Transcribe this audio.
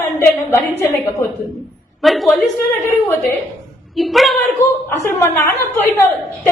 అంటే భరించలేకపోతుంది. మరి పోలీసుల దగ్గరికి పోతే ఇప్పటి వరకు అసలు మా నాన్న పోయిన.